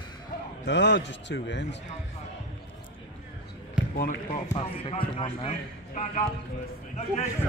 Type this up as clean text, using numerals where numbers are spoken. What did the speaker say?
Oh, just two games. One at 6:15 and one now.